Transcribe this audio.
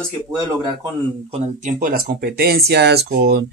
Que pude lograr con el tiempo de las competencias, con